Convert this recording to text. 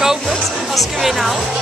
Ik hoop het, als ik hem inhaal.